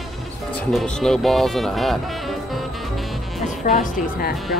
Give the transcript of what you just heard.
Some little snowballs in a hat. That's Frosty's hat.